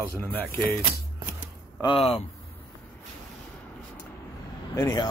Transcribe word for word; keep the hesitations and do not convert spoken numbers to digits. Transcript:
In that case. Um, anyhow.